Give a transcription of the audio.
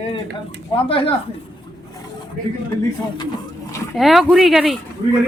হ্যাঁ, ঘুরি গাড়ি।